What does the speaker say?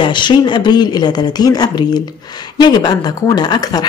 20 أبريل إلى 30 أبريل. يجب أن تكون أكثر.